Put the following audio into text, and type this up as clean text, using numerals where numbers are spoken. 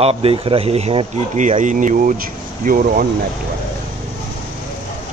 आप देख रहे हैं TTI news your own network.